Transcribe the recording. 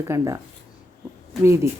കണ്ട വീതി.